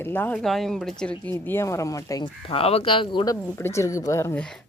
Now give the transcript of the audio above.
எல்லா காயும் பிடிச்சிருக்கு, இது ஏன் வர மாட்டேங்க? பாவக்காய் கூட பிடிச்சிருக்கு பாருங்க.